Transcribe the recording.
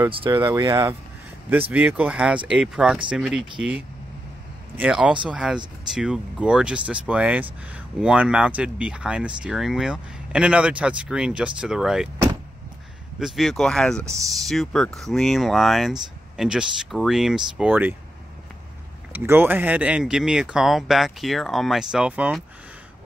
Roadster that we have. This vehicle has a proximity key. It also has two gorgeous displays, one mounted behind the steering wheel and another touchscreen just to the right. This vehicle has super clean lines and just screams sporty. Go ahead and give me a call back here on my cell phone.